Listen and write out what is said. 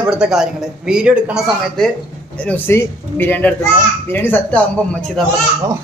ഇവിടുത്തെ കാര്യങ്ങൾ വീഡിയോ എടുക്കുന്ന സമയത്ത് നുസി ബിരിയാണി എടുത്തു, ബിരിയാണി സെറ്റ് ആകുമ്പോൾ ഉമ്മച്ചി ഇതാ അവിടെ നിന്നു.